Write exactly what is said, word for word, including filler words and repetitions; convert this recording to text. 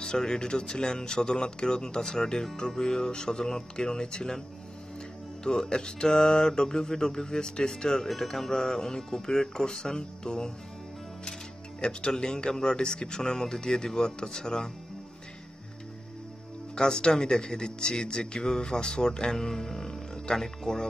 অ্যাপসটার editor ছিলেন সজলনাথ কিরণ, তাছাড়া director সজলনাথ কিরণই ছিলেন। তো অ্যাপসটা WP WPS tester, এটাকে আমরা উনি কপিরাইট করছেন। তো অ্যাপসটার লিঙ্ক আমরা ডিসক্রিপশনের মধ্যে দিয়ে দিব। আর তাছাড়া কাজটা আমি দেখিয়ে দিচ্ছি যে কিভাবে password and connect করা।